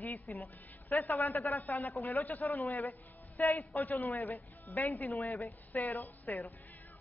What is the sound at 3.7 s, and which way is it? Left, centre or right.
Speech, left.